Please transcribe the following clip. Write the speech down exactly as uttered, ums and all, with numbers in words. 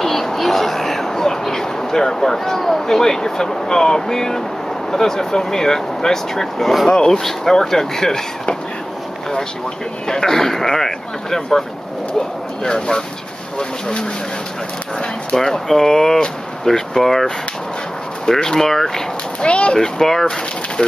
You just There, I barfed. Hey, wait, you're filming. Oh, man. I thought it was gonna film me. That nice trick, though. Oh, oops. That worked out good. That actually worked good. Okay. All right. I pretend I'm barfing. There, I barfed. I wasn't much of a pretend. I was kind of Barf. Oh, there's barf. There's Mark. There's barf. There's